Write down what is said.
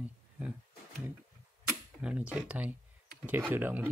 Đó là chế tay, chế tự động.